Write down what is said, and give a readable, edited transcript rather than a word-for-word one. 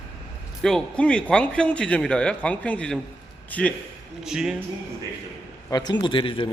요 구미 광평 지점이라요? 광평 지점 중부 대리점. 아, 중부 대리점.